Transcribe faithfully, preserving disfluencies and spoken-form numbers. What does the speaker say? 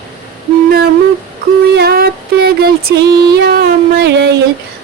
നമുക്കു യാത്രകൾ ചെയ്യാം മഴയിൽ.